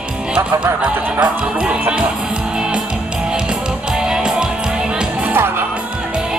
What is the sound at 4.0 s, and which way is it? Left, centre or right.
Music, centre.